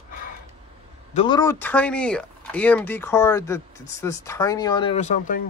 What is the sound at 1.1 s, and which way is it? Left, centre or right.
Speech, centre.